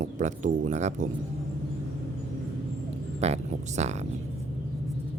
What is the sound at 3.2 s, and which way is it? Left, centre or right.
Speech, right.